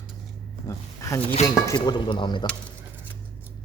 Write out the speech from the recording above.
한 265 정도 나옵니다.